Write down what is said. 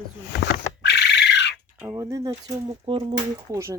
А вони на цьому кормові хуже.